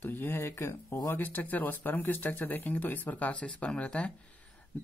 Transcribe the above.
तो यह है एक ओवा की स्ट्रक्चर और स्पर्म की स्ट्रक्चर देखेंगे तो इस प्रकार से स्पर्म रहता है।